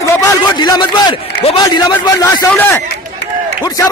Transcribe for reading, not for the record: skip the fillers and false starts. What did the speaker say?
Gopal good, ढीला मत पड़ गोपाल, ढीला मत पड़, लास्ट राउंड है। गुड।